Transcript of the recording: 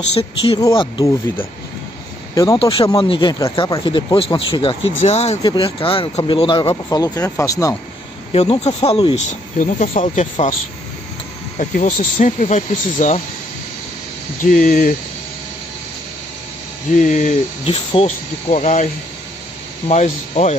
Você tirou a dúvida. Eu não tô chamando ninguém pra cá para que depois, quando chegar aqui, dizer: ah, eu quebrei a cara, o camelô na Europa falou que era fácil. Não, eu nunca falo isso. Eu nunca falo que é fácil. É que você sempre vai precisar de força, de coragem. Mas, olha,